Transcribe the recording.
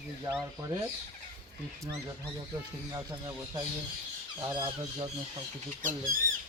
যাওয়ার পরে কৃষ্ণ যথাযথ সিংহাসনে বসাইয়ে তার আদর যত্ন সব কিছু করলেন।